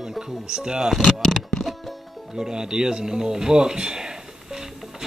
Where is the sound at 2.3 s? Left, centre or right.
Right.